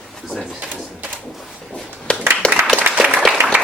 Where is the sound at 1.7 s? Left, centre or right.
Centre.